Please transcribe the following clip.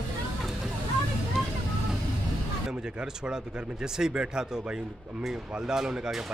मुझे घर छोड़ा तो घर में जैसे ही बैठा तो भाई अम्मी वालदा वालों ने कहा कि।